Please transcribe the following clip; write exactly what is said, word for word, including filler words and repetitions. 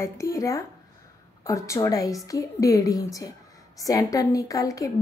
तेरह और चौड़ाई इसकी डेढ़ इंच है। सेंटर निकाल के।